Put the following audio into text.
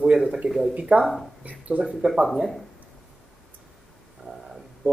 Do takiego Epica, to za chwilkę padnie.